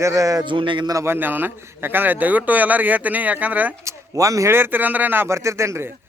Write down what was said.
ಜೂನ್ಯಾಗಿಂದ ಬಂದೆ ನಾನು. ಯಾಕಂದ್ರೆ ದಯವಿಟ್ಟು ಎಲ್ಲರಿಗೂ ಹೇಳ್ತೀನಿ, ಯಾಕಂದ್ರೆ ಒಮ್ಮೆ ಹೇಳಿರ್ತೀರಿ ಅಂದ್ರೆ ನಾ ಬರ್ತಿರ್ತೇನೆ ರೀ.